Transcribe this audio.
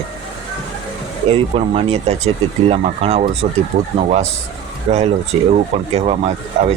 એવી પણ માન્યતા છે કે કિલ્લામાં ઘણા વર્ષોથી ભૂતનો વાસ રહેલો છે એવું પણ કહેવામાં આવે.